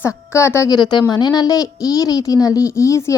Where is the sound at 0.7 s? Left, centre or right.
Left.